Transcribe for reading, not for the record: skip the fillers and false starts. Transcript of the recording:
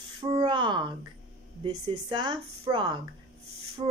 Frog. This is a frog.